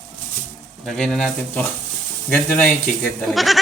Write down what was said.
Lagay na natin to. Ganito na yung chicken talaga.